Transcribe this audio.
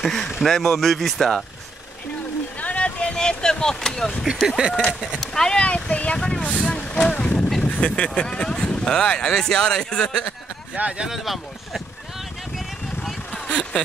No more movie star. Bueno, si no, no tiene esto emoción. Claro, la despedida con emoción y todo. All right, a ver si ahora. Ya, ya nos vamos. No, no queremos irnos.